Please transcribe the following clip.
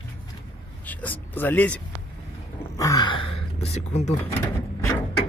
Сейчас залезем. На секунду.